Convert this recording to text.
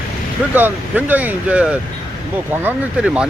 그러니까 굉장히 이제 뭐 관광객들이 많이.